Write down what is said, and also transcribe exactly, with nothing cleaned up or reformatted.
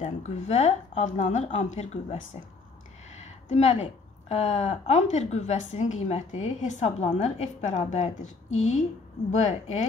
Qüvvə adlanır amper qüvvəsi. Deməli, amper qüvvəsinin qiyməti hesablanır. F bərabərdir I B L.